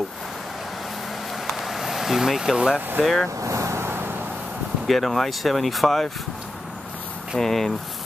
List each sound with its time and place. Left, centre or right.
1.5 s a sound: centre
3.0 s speech: centre
3.3 s vehicle: right
3.8 s vehicle: right
4.8 s speech: centre
7.3 s speech: centre